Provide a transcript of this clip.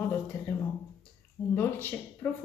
Modo otterremo un dolce profumo.